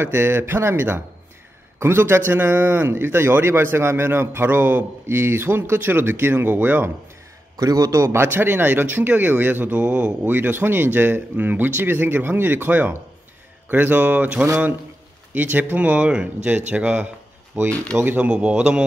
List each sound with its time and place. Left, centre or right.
0.0 s speech: right
7.5 s a man's voice: right
8.0 s speech: right; by 10.1 s centre
10.2 s speech: right
18.3 s speech: centre